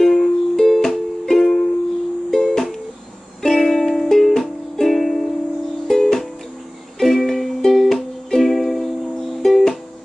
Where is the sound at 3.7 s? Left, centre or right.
Centre.